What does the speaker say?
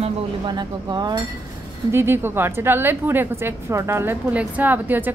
बाउले बनाएको घर, दिदीको घर चाहिँ डल्लै पुरेको छ, एक फ्लोर डल्लै पुरेको छ। अब त्यो चाहिँ।